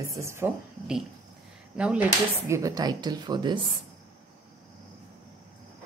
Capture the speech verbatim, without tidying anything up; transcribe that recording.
This is for D. Now let us give a title for this.